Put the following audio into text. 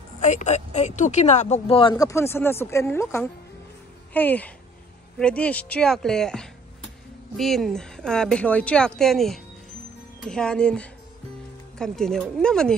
Ai ai ai, tukinah bawkbawn ka phun sana zuk en lawk ang. Hei radish tiak leh bean behlawi tiak te a ni tihianin kan ti neuh neuh a ni.